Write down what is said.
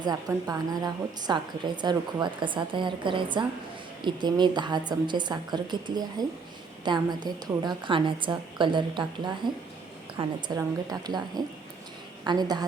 आज आपण पाहणार आहोत साखरेचा रुखवात कसा तयार करायचा. इथे मी 10 चमचे साखर घेतली आहे, त्यामध्ये थोडा खाण्याचा कलर टाकला आहे, खाण्याचा रंग टाकला आहे आणि 10.